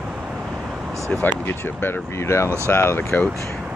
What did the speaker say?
See if I can get you a better view down the side of the coach.